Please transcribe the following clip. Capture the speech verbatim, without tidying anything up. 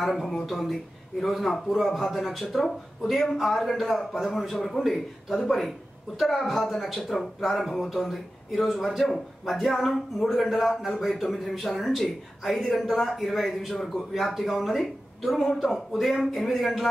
ప్రారంభమవుతోంది. ఈ రోజున పూర్వభాద్ర నక్షత్రం ఉదయం ఆరు గంటల పదమూడు నిమిషం వరకు ఉండి తదుపరి ఉత్తరాభాద్ర నక్షత్రం ప్రారంభమవుతోంది. ఈరోజు వర్జం మధ్యాహ్నం మూడు గంటల నలభై తొమ్మిది నిమిషాల నుంచి ఐదు గంటల ఇరవై ఐదు నిమిషాల వరకు వ్యాప్తిగా ఉన్నది. దుర్ముహూర్తం ఉదయం ఎనిమిది గంటల